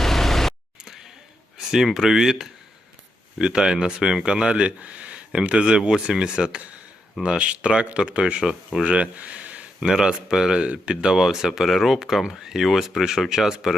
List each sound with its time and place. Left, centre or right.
0.0 s vehicle: centre
1.5 s speech: centre
3.3 s speech: centre
8.8 s speech: right
9.8 s speech: centre
11.2 s speech: centre